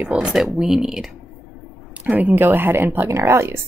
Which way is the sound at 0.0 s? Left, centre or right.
Centre.